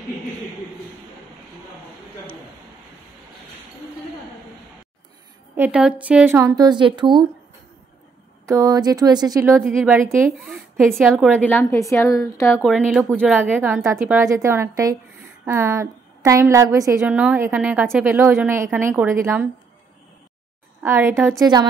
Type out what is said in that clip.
এটা হচ্ছে সন্তোষ জেঠু। তো জেঠু এসেছিলো দিদির বাড়িতে, ফেসিয়াল করে দিলাম। ফেসিয়ালটা করে নিল পুজোর আগে, কারণ তাঁতিপাড়া যেতে অনেকটাই টাইম লাগবে, সেই জন্য এখানে কাছে পেলো, ওই জন্য এখানেই করে দিলাম। আর এটা হচ্ছে জামাই।